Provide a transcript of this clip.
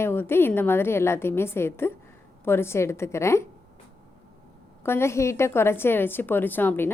ஊற்றி இந்த மாதிரி எல்லாத்தையுமே சேர்த்து பொரித்து எடுத்துக்கிறேன். கொஞ்சம் ஹீட்டை குறைச்சே வச்சு பொரித்தோம் அப்படின்னா.